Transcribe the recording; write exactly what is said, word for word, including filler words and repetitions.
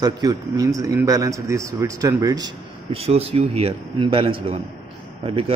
Circuit means imbalanced this Wheatstone bridge, it shows you here imbalanced one, because.